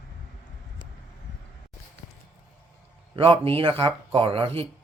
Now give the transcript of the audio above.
รอบนี้นะครับ ก่อนเราที่